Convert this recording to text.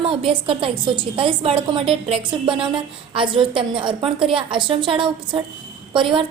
અભ્યાસ કરતા 146 બાળકો માટે ટ્રેકસૂટ બનાવનાર આજરોજ તેમને અર્પણ કર્યા. આશ્રમ શાળા ઉપસળ પરિવાર.